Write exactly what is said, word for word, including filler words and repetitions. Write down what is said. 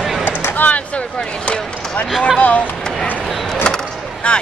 Oh, I'm still recording it too. One more ball.